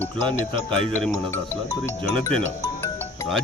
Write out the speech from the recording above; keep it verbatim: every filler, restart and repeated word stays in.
कुठला नेता काही जरी म्हणत असला तरी जनतेनं.